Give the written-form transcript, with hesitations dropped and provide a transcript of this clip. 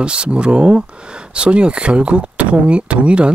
되었으므로 소니가 결국 동일한.